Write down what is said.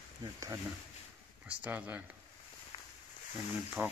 Hier Tanne. Muss da sein. Neben dem Park.